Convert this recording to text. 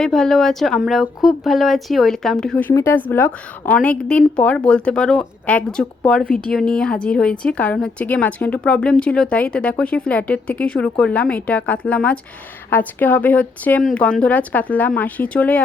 ভালো আছো, আমরাও খুব ভালো আছি। Welcome to Susmita's blog. অনেক দিন পর, বলতে পারো এক যুগ পর ভিডিও নিয়ে হাজির হয়েছি। কারণ হচ্ছে গিয়ে মাঝখানে একটু প্রবলেম ছিল, তাই তো দেখো সেই ফ্ল্যাটের থেকেই শুরু করলাম। এটা কাতলা মাছ, আজকে হবে হচ্ছে গন্ধরাজ কাতলা। মাসি চলে